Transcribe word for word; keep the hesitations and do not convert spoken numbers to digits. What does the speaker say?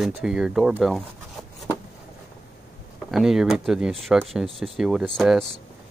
Into your doorbell. I need to read through the instructions to see what it says.